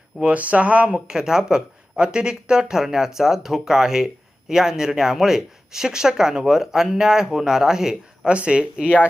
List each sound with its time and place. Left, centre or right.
0.2 s speech: right; by 8.3 s centre
8.3 s speech: right